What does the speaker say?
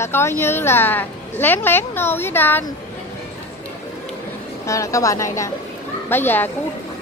Coi như là lén lén nô với Dan. Đây là cái bà này nè, bà già cú.